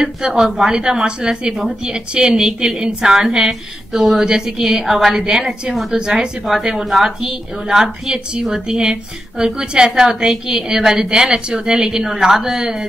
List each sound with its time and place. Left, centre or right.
0.0 s a woman's voice: centre